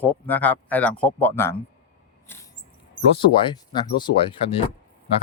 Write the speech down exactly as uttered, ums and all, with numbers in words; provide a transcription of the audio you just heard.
ครบนะครับแอร์หลังครบเบาะหนัง รถสวยนะรถสวยคันนี้